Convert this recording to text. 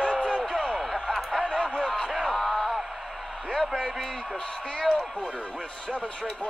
It did go, and it will count. Yeah, baby, the steal. Porter with 7 straight points.